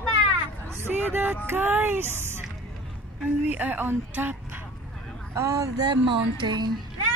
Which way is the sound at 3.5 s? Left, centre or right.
Centre.